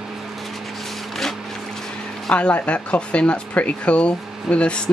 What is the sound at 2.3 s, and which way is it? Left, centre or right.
Speech, left.